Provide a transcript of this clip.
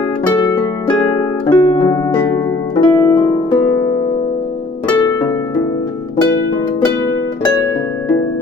(no speech)